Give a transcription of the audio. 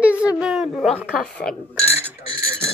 Is a moon rock, I think.